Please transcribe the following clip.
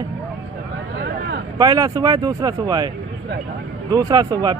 पहला सुबह है, दूसरा सुबह है? दूसरा सुबह।